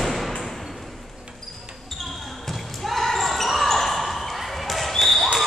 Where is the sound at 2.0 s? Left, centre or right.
Centre.